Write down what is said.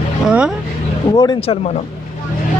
ఓడించాలి మనం.